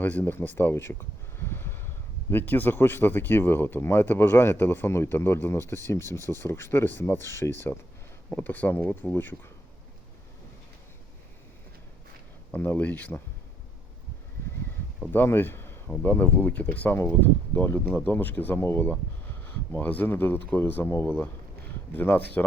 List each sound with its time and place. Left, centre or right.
0.0 s speech: left
8.4 s speech: left
12.5 s speech: left
15.1 s speech: left